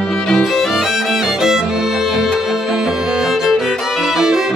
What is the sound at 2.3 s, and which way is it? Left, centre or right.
Music, centre.